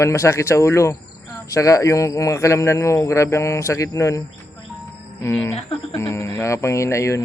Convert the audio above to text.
Masakit sa ulo. Saka yung mga kalamnan mo, grabe ang sakit nun. Nakapangina yun.